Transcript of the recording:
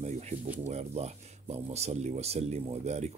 يحبه ويرضاه. اللهم صل وسلم وبارك.